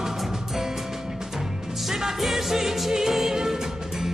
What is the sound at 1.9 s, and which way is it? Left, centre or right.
Music, centre.